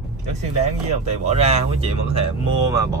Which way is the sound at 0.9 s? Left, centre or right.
Right.